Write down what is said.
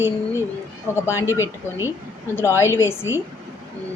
దీన్ని ఒక బాండి పెట్టుకొని అందులో ఆయిల్ వేసి.